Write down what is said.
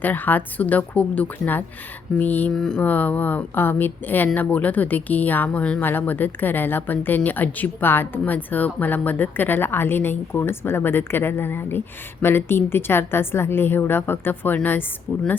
तर हातसुद्धा खूप दुखणार. मी अमित यांना बोलत होते की या म्हणून मला मदत करायला, पण त्यांनी अजिबात मला मदत करायला आले नाही. कोणच मला मदत करायला नाही आले. मला 3 ते 4 तास लागले एवढा फक्त फणस पूर्ण.